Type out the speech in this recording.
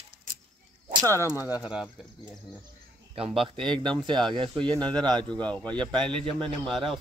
सारा मज़ा ख़राब कर दिया इसने। कमबख्त एकदम से आ गया, इसको ये नज़र आ चुका होगा, या पहले जब मैंने मारा।